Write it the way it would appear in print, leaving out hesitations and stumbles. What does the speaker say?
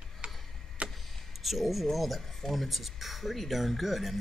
So overall, that performance is pretty darn good.